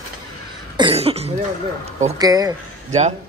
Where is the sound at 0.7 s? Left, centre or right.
Centre.